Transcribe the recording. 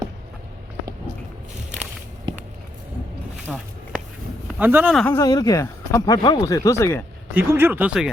자, 안전화는 항상 이렇게 한 발 밟아보세요. 더 세게. 뒤꿈치로 더 세게.